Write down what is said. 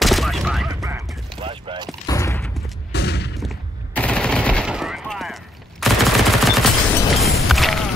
Flashbang. Flashbang. Fire.